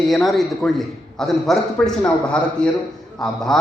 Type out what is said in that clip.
ಏನಾದ್ರು ಇದ್ದುಕೊಳ್ಳಿ, ಅದನ್ನು ಹೊರತುಪಡಿಸಿ ನಾವು ಭಾರತೀಯರು. ಆ.